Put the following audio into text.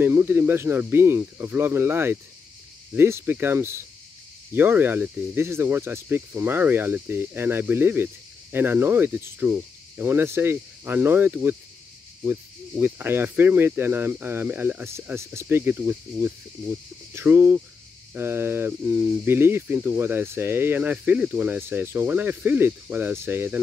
A multidimensional being of love and light. This becomes your reality. This is the words I speak for my reality, and I believe it, and I know it, it's true. And when I say I know it with I affirm it, and I speak it with true belief into what I say, and I feel it when I say. So when I feel it, what I say, then